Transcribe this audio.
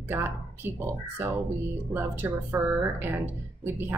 got people. So we love to refer, and we'd be happy.